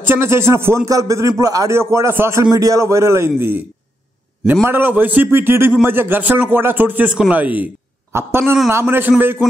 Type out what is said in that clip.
అచ్చెన్న చేసిన phone call బెదిరింపుల audio కూడా social మీడియాలో వైరల్ అయింది. నిమ్మాడలో వైసీపీ టీడీపీ మధ్య ఘర్షణలు కూడా చోటు చేసుకున్నాయి. అప్పన్నను నామినేషన్ వేయకుండా.